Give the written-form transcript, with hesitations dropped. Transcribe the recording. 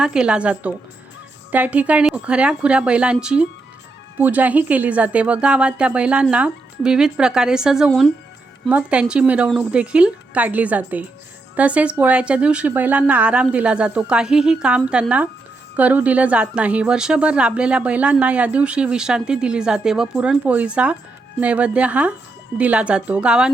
केला जातो. त्या ठिकाणी खऱ्याखुऱ्या बैलांची पूजाही केली जाते व गावात त्या बैलांना विविध प्रकारे सजवून मग त्यांची मिरवणूक देखील काढली जाते. तसेच पोळ्याच्या दिवशी बैलांना आराम दिला जातो. काहीही काम त्यांना करू दिलं जात नाही. वर्षभर राबलेल्या बैलांना या दिवशी विश्रांती दिली जाते व पुरणपोळीचा नैवेद्य हा दिला जातो. गावां.